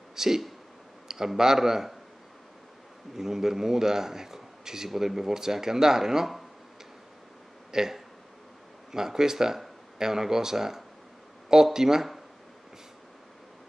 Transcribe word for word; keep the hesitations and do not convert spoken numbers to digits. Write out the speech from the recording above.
Sì, al bar in un bermuda, ecco, ci si potrebbe forse anche andare, no? Eh, ma questa è una cosa ottima?